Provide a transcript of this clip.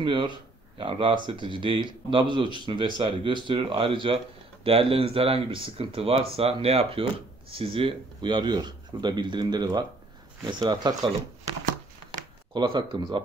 Yani rahatsız edici değil. Nabız ölçüsünü vesaire gösteriyor. Ayrıca değerlerinizde herhangi bir sıkıntı varsa ne yapıyor? Sizi uyarıyor. Şurada bildirimleri var. Mesela takalım. Kola taktığımız.